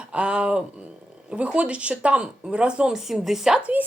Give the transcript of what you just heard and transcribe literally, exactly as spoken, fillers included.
А, виходить, що там разом сімдесят вісім.